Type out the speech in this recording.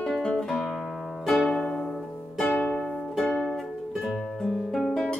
(no speech)